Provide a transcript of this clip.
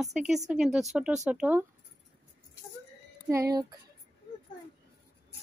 আছে কিছু, কিন্তু ছোট ছোট। যাই হোক।